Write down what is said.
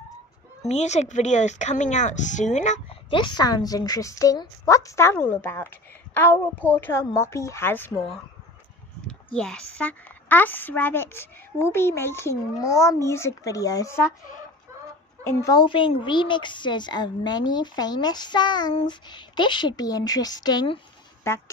Music videos coming out soon? This sounds interesting. What's that all about? Our reporter Moppy has more. Yes, us rabbits will be making more music videos involving remixes of many famous songs. This should be interesting. Back.